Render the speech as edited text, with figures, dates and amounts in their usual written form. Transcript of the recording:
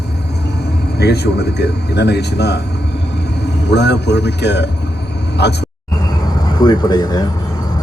நிகழ்ச்சி ஒன்று இருக்குது. என்ன நிகழ்ச்சினா, உலக புகழ்மிக்க ஆக்ஸ்போர்ட் கூவிப்படையரே.